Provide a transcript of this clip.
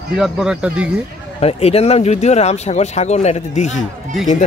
বিরাট বড় একটা দিঘি। মানে এটার নাম যদিও রামসাগর, সাগর না, এটা দিঘি, কিন্তু।